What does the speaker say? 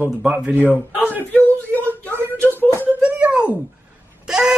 The bot video. 1,000 views, yo, you just posted a video. Damn.